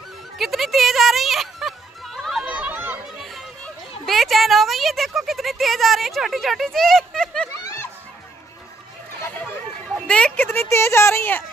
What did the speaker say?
कितनी तेज आ रही है, बेचैन हो गई है। देखो कितनी तेज आ रही है, छोटी छोटी सी, देख कितनी तेज आ रही है।